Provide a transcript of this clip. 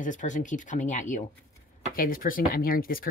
This person keeps coming at you. Okay, this person, I'm hearing this person.